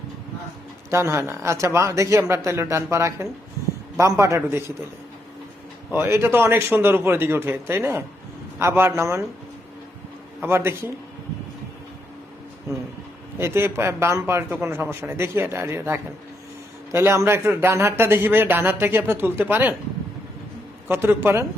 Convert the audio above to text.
টান হয় না। আচ্ছা, দেখি আমরা তাহলে ডান পা রাখেন, বাম পাটা একটু দেখি তাহলে। ও, এটা তো অনেক সুন্দর উপরের দিকে উঠে, তাই না? আবার নামান, আবার দেখি। এতে বাম পার তো কোনো সমস্যা নেই। দেখি এটা রাখেন। তাহলে আমরা একটু ডান হাতটা দেখি ভাই, ডান হাতটা কি আপনি তুলতে পারেন? কতটুকু পারেন?